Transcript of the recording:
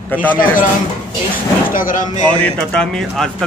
ततामी Instagram में। और ये ततामी आज तक।